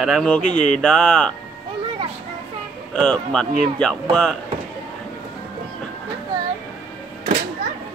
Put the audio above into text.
Đang mua cái gì đó? Mạnh nghiêm trọng quá.